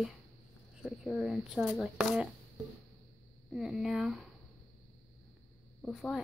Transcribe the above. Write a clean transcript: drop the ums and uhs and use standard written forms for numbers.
Secure inside like that. And then now we'll fly.